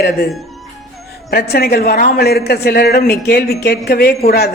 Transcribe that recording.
பிரச்சனைகள் வராமல் இருக்க சிலரிடம் நீ கேள்வி கேட்கவே கூடாது.